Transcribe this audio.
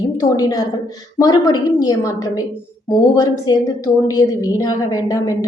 தோண்டினார்கள். மறுபடியும் ஏமாற்றமே. மூவரும் சேர்ந்து தோண்டியது வீணாக வேண்டாம் என்று.